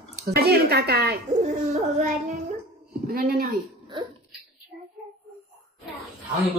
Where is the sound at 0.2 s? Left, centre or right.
Right.